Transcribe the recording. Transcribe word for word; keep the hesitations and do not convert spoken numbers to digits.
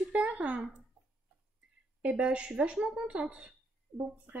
Super. Eh ben, je suis vachement contente. Bon, bref.